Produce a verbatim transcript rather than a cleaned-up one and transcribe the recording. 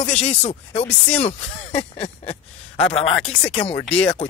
Veja isso, é obsceno. Vai pra lá, o que que você quer morder, coitada?